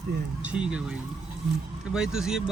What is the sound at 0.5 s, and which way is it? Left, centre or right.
Speech, centre.